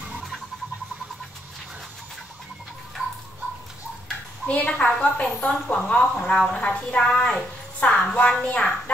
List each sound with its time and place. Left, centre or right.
4.5 s a woman's voice: left